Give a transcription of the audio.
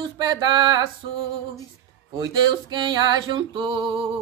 Pedaços, foi Deus quem ajuntou.